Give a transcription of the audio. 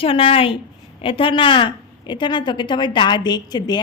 নাই এথা না, এথা না, তোকে সবাই দেখছে।